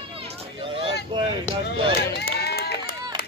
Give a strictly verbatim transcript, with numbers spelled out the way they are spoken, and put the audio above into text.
Nice play, nice play.